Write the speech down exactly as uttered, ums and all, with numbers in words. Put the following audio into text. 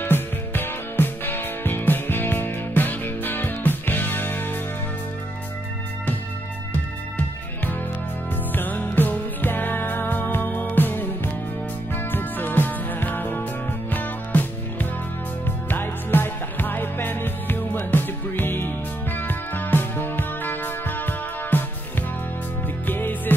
The sun goes down in Tinseltown. Lights light the hype and the human debris. The gaze.